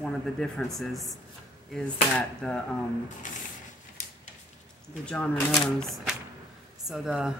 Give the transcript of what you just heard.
One of the differences is that the Jon Renau's, so the